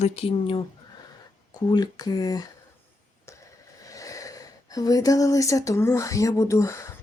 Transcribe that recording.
Летінню кульки видалилися, тому я буду.